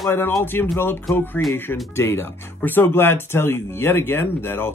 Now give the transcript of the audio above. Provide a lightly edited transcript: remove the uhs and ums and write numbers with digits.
On Altium Develop Co-Creation Data. We're so glad to tell you yet again that